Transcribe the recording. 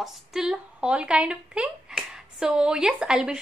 Hostel hall kind of thing. So yes, I'll be